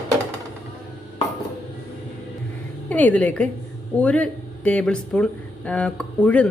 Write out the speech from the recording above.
ഇനി ഇതിലേക്ക് 1 table spoon ഉഴുന്ന്.